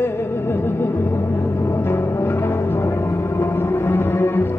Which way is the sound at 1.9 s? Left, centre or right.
Left.